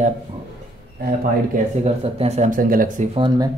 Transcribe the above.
App hide कैसे कर सकते हैं Samsung Galaxy phone में।